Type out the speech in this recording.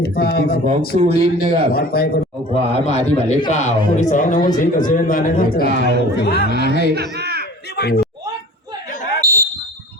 ของสุรินทร์นะครับ บอลไป เอาขวามาที่หมายเลข9 คู่ที่สองน้องศรีกับเซเว่นวันนะครับ 9มาให้